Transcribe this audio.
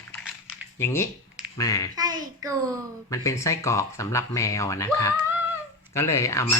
อย่างนี้มา ไส้กรอก มันเป็นไส้กรอกสำหรับแมวอะนะครับ ก็เลยเอามา